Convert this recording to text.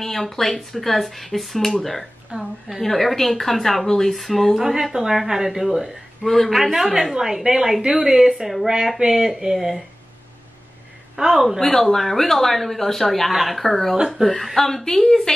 Plates because it's smoother. Oh, okay. You know, everything comes out really smooth. I'll have to learn how to do it. Really, really I know that's like, they like do this and wrap it and I don't know. We gonna learn. We gonna learn and we gonna show y'all how to curl. These, they